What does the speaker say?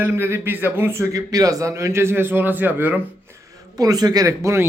Dedi, biz de bunu söküp birazdan öncesi ve sonrası yapıyorum. Bunu sökerek bunun